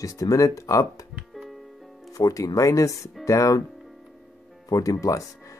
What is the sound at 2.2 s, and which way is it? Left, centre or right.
Speech, left.